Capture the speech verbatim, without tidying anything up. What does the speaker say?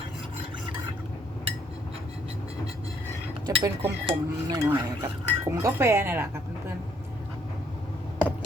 จะเป็นขมๆหน่อยๆกับขมกาแฟนี่แหละค่ะเพื่อนๆ